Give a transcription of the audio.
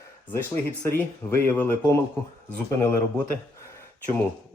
Зайшли гіпсарі, виявили помилку, зупинили роботи. Чому?